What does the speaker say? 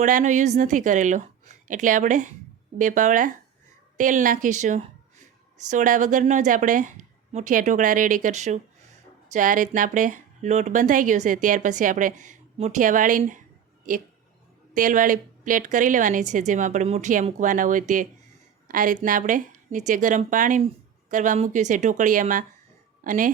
સોડાનો use નથી કરેલો, એટલે આપણે 2 પાવડા તેલ નાખીશું. સોડા વગરનો જ આપણે મુઠિયા ઢોકળા રેડી કરશું. જો આ રીતના આપણે લોટ બંધાઈ ગયો છે, ત્યાર પછી આપણે મુઠિયા વાળીને એક તેલવાળી પ્લેટ કરી લેવાની છે, જેમાં આપણે મુઠિયા મૂકવાના હોય તે. આ રીતના આપણે નીચે ગરમ પાણી કરવા મૂક્યું છે ઢોકળિયામાં અને.